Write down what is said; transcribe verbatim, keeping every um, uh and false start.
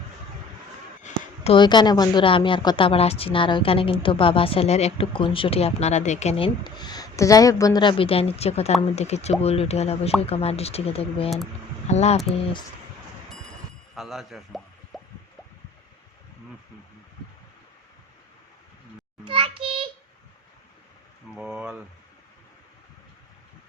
তো ওইখানে বন্ধুরা আমি আর কথা বাড়াচ্ছি না, আর ওইখানে কিন্তু বাবা ছেলের একটু খুনসুটি আপনারা দেখে নিন। তো যাই হোক বন্ধুরা, বিদায় নিচ্ছি। কথার মধ্যে কিছু ভুল রুটি হলে অবশ্যই কমার দৃষ্টিকে দেখবেন। আল্লাহ হাফিজ। কালা চশমা। হুম হুম হুম। বল।